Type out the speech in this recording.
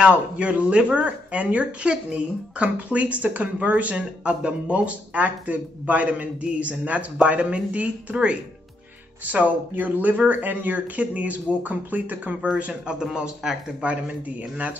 Now, your liver and your kidney completes the conversion of the most active vitamin D's, and that's vitamin D3. So your liver and your kidneys will complete the conversion of the most active vitamin D, and that's